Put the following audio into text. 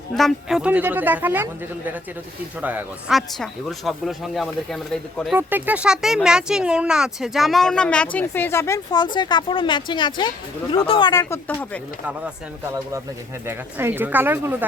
দাম প্রথম যেটা দেখালেন, এখন যেগুলো দেখাচ্ছি এটা হচ্ছে 300 টাকা গজ। আচ্ছা, এগুলো সবগুলোর সঙ্গে আমাদের ক্যামেরাটা এদিক করে প্রত্যেকটার সাথে ম্যাচিং ওড়না আছে, জামা ওড়না ম্যাচিং পেয়ে যাবেন, ফলসের কাপড়ও ম্যাচিং আছে। দ্রুত অর্ডার করতে হবে। এগুলো কালার আছে, আমি কালারগুলো আপনাকে এখানে দেখাচ্ছি। এই যে কালারগুলো।